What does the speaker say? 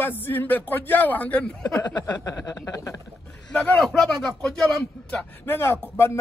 Bazimbe kojja wange nno. Nagala okulaba nga kojja bamutta naye nga.